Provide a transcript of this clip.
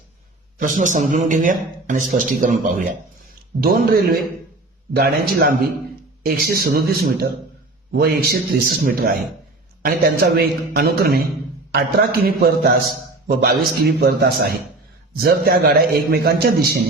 प्रश्न समजून घेऊया आणि स्पष्टीकरण पाहूया. दोन रेल्वे गाड्यांची लांबी 137 मीटर व 163 मीटर आहे आणि त्यांचा वेग अनुक्रमे 18 किमी पर तास व 22 किमी पर तास आहे. जर त्या गाड्या एकमेकांच्या दिशेने.